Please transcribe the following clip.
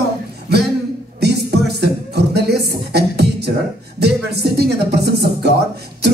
When this person, Cornelius and Peter, they were sitting in the presence of God.